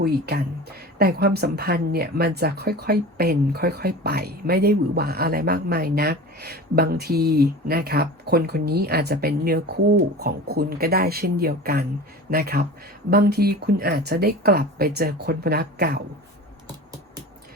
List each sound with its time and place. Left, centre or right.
0.0 s a woman's voice: right